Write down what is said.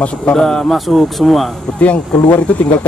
Udah masuk semua. Berarti yang keluar itu tinggal.